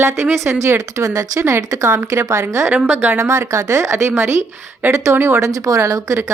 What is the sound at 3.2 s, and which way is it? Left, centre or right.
A woman's voice, right.